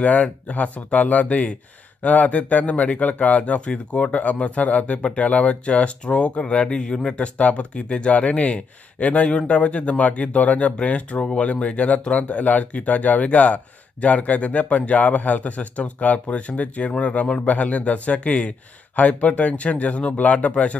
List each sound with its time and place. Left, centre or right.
0.0 s speech: left
8.1 s speech: left